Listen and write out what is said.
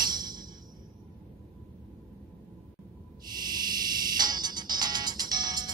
(no speech)